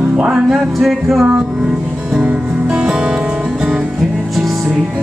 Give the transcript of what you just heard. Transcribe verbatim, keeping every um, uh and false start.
Why not take all of me? Can't you see?